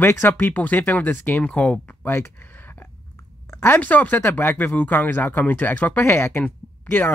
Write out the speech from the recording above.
Wakes up people. Same thing with this game called, like, I'm so upset that Black Myth Wukong is not coming to Xbox, but hey, I can get on.